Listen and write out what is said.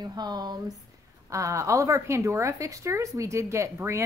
Homes. All of our Pandora fixtures, we did get brand